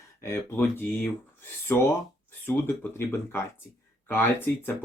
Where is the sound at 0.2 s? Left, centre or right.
Left.